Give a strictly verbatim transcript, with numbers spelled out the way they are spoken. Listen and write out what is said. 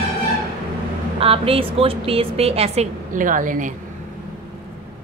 आपने इसको फेस पे ऐसे लगा लेने हैं।